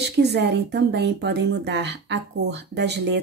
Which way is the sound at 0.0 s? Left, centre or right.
Right.